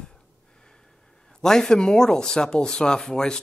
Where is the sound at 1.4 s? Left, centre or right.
Centre.